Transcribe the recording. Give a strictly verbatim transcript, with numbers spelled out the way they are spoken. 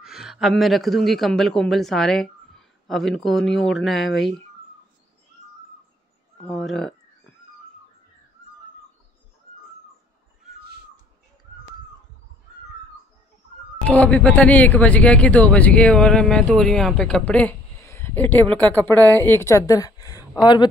अब मैं रख दूँगी कंबल कुंबल सारे, अब इनको नहीं ओढ़ना है भाई। और तो अभी पता नहीं एक बज गया कि दो बज गए, और मैं धो रही हूँ यहाँ पे कपड़े। ये टेबल का कपड़ा है, एक चादर और।